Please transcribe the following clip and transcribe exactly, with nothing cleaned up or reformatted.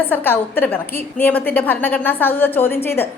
സർക്കാർ ഉത്തരവിറക്കി. നിയമത്തിന്റെ ഭരണഘടനാ സാധുത ചോദ്യം ചെയ്ത്.